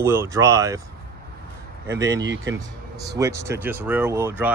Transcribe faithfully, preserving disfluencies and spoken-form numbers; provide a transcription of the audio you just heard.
Wheel drive, and then you can switch to just rear wheel drive.